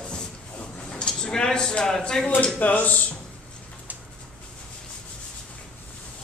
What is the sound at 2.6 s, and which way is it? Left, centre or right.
Speech, left.